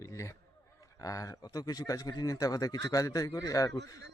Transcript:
বুঝলে। আর অত কিছু কাজ করি না, তার বাদে কিছু কাজ টাজ করি আর।